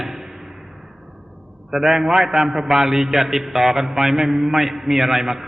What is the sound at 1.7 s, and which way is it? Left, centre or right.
A man's voice, centre.